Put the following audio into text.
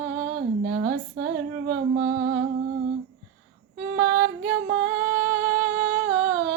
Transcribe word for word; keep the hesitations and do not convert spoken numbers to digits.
నా సర్వమా, మార్గమా.